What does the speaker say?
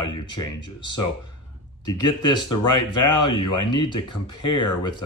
Changes. So to get this the right value, I need to compare with